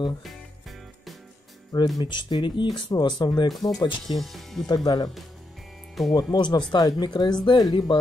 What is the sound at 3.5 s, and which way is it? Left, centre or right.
Speech, centre.